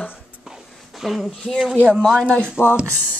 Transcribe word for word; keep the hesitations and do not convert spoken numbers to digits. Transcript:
Then here we have my knife box.